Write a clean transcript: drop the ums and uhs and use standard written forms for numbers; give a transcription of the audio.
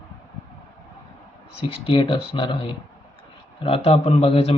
68 असणार आहे. तर आता आपण बघायचं.